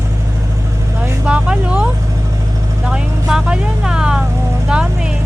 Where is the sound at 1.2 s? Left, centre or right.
Centre.